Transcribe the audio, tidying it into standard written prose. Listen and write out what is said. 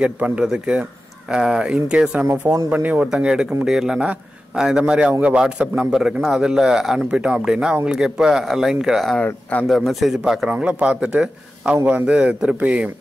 பண்ணுறதுக்கு இன்கேஸ் நம்ம ஃபோன் பண்ணி ஒருத்தங்க எடுக்க முடியலைன்னா இந்த மாதிரி அவங்க வாட்ஸ்அப் நம்பர் இருக்குன்னா அதில் அனுப்பிட்டோம் அப்படின்னா அவங்களுக்கு எப்போ லைன் அந்த மெசேஜ் பார்க்குறாங்களோ பார்த்துட்டு அவங்க வந்து திருப்பி.